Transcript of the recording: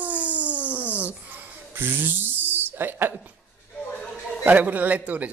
Pare pure la lettura.